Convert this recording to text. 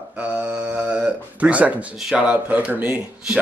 3 seconds. Shout out PokerMe.